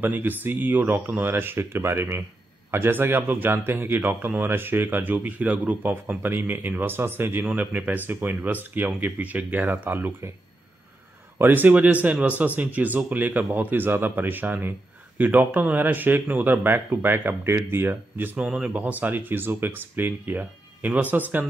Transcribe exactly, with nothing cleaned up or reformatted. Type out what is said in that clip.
Company की सी ई ओ doctor Nowhera Sheikh के बारे में। और जैसा कि आप लोग जानते हैं कि डॉक्टर नौहेरा शेख और जो भी हीरा group of company में इन्वेस्टर्स हैं, जिन्होंने अपने पैसे को इन्वेस्ट किया, उनके पीछे गहरा ताल्लुक है और इसी वजह से इन्वेस्टर्स इन चीज़ों को लेकर बहुत ही ज़्यादा परेशान हैं कि डॉक्टर नौहेरा शेख ने उधर back to back update दिया, जिसमें उन्होंने बहुत सारी चीज़ों को एक्सप्लेन किया। इन्वेस्टर्स के अंदर।